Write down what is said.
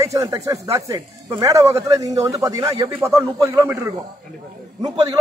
Textiles back side. இப்போ மேடவாக்கத்தில் இங்கே வந்து பார்த்தீங்கன்னா எப்படி பார்த்தாலும் 30 கிலோமீட்டர் இருக்கும். 30 கிலோ.